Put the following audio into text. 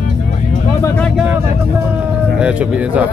Đây, chuẩn bị đến giờ.